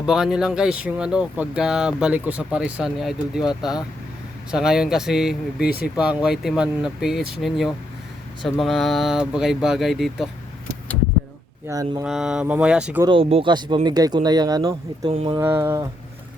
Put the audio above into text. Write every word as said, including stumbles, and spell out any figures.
Abangan nyo lang guys yung ano, pagbalik ko sa parisan ni Idol Diwata. Sa ngayon kasi busy pa ang Whitey Man na P H ninyo sa mga bagay-bagay dito. Yan, mga mamaya siguro o bukas ipamigay ko na yung ano, itong mga